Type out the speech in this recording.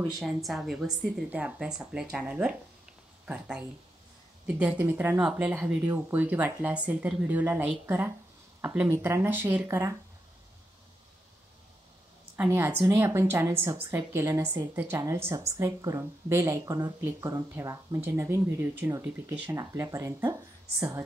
विषयांचा व्यवस्थितरित्या अभ्यास आपल्या चॅनलवर करता येईल. विद्यार्थी मित्रांनो, आपल्याला हा व्हिडिओ उपयोगी वाटला असेल तर व्हिडिओला लाईक करा, आपल्या मित्रांना शेअर करा आणि अजूनही आपण चॅनल सबस्क्राईब केलं नसेल तर चॅनल सबस्क्राईब करून बेल आयकॉनवर क्लिक करून ठेवा, म्हणजे नवीन व्हिडिओची नोटिफिकेशन आपल्यापर्यंत सहज.